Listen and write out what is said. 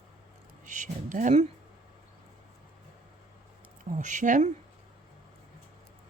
7, 8.